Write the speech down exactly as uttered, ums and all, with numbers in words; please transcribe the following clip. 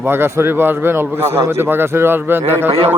বাঘা শরীফ আসবেন, অল্প কিছুক্ষণের মধ্যে বাঘা শরীফ আসবেন, দেখা যাক।